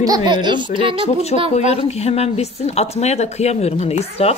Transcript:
Bilmiyorum. Böyle çok çok koyuyorum ki hemen bitsin. Atmaya da kıyamıyorum. Hani israf.